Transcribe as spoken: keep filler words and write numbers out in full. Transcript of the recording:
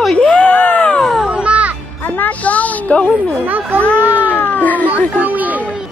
Yeah! I'm not. I'm not going. Go with me. I'm not going. I'm not going.